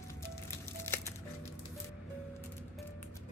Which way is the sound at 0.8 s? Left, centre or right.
Centre.